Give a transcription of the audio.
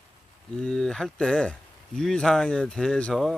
할 때 유의사항에 대해서.